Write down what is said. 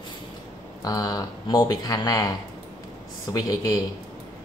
មកពីខាងណា Swiss អីគេ?